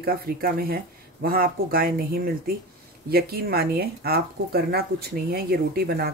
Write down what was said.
Africa में है, वहाँ आपको गाय नहीं मिलती। यकीन मानिए आपको करना कुछ नहीं है, ये रोटी बना।